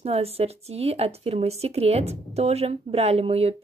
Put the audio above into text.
Ассорти от фирмы Секрет тоже. Брали мы ее.